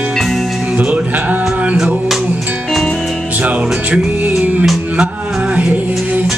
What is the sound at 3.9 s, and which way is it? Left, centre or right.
Music, right.